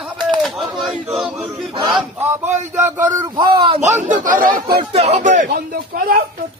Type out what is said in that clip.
হবে। অবৈধ মুরগির ফার্ম, অবৈধ গরুর ফার্ম বন্ধ করো, করতে হবে। বন্ধ করো।